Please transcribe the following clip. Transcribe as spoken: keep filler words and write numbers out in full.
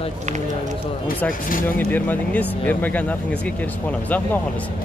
Sakkiz millionga so'radi. o'n sakkiz millionga bermadingiz, bermagan narxingizga kelishib qolamiz, xudo xohlasa.